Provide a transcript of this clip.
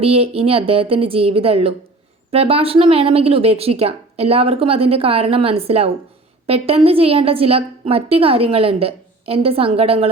ഇനി അദ്ദേഹത്തിന് ജീവിതമുള്ളൂ. പ്രഭാഷണം വേണമെങ്കിൽ ഉപേക്ഷിക്കാം. എല്ലാവർക്കും അതിന്റെ കാരണം മനസ്സിലാവും. പെട്ടെന്ന് ചെയ്യേണ്ട ചില മറ്റ് കാര്യങ്ങളുണ്ട്. എന്റെ സങ്കടങ്ങളും.